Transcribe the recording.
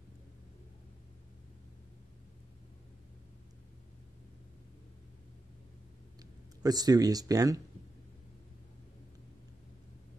Let's do ESPN.